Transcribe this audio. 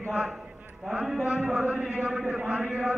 ರಾಜೀವ್ ಗಾಂಧಿ ವಸತಿ ನಿಗಮಕ್ಕೆ ಸ್ಥಾನಿಕ.